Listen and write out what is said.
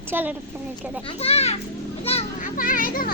চলো আপনাদেরকে দেখাই।